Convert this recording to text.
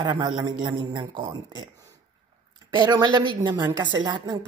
Para malamig-lamig ng konti. Pero malamig naman kasi lahat ng